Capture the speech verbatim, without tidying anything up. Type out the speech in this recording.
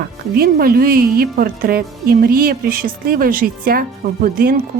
Він малює її портрет і мріє про щасливе життя в будинку.